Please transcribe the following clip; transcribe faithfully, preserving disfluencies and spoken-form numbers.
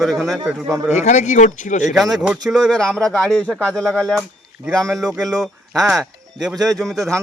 এখানে পেট্রোল পাম্পের এখানে কি ঘটছিল সেটা? এখানে ঘটছিল। এবার আমরা গাড়ি এসে কাজে লাগালাম, গ্রামের লোক এলো, হ্যাঁ, দিয়ে বলছে এই জমিতে ধান।